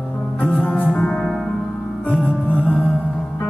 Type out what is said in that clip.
Devant vous et la peur.